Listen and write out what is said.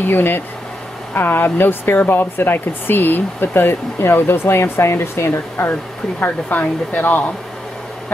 Unit. No spare bulbs that I could see, but those lamps I understand are pretty hard to find, if at all.